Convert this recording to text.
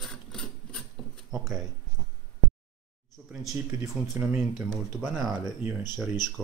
Ok. Il suo principio di funzionamento è molto banale, io inserisco